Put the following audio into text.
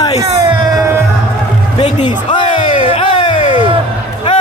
Nice. Big knees. Hey, hey.